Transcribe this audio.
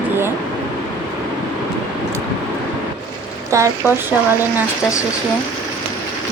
গিয়ে। তারপর সকালে নাস্তা শেষে।